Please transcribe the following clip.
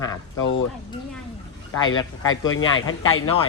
ห้าโต ไก่ใหญ่ ไก่แล้วไก่ตัวใหญ่ คันไก่น้อย